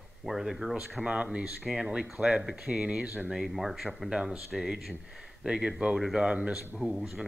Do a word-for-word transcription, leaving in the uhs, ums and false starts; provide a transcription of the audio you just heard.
where the girls come out in these scantily clad bikinis and they march up and down the stage and they get voted on Miss who's going.